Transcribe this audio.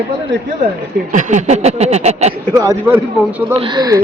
রেখে দেয় রাজবাড়ির বংশধর হিসেবে।